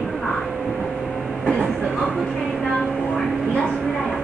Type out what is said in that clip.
Line. This is the local train bound for Higashimurayama.